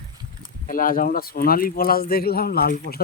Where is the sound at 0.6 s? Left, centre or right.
Left.